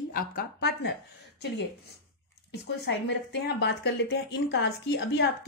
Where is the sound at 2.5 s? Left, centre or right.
Left.